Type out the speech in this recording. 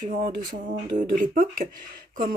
De l'époque, comme